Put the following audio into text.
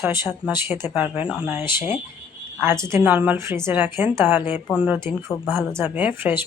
6-7 মাস খেতে পারবেন অনায়াসে। আর যদি নর্মাল ফ্রিজে রাখেন তাহলে 15 দিন খুব ভালো যাবে ফ্রেশ।